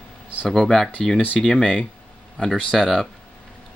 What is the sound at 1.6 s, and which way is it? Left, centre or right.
Speech, left.